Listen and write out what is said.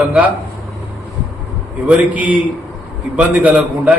ఎవరికి ఇబ్బంది కలగకుండా.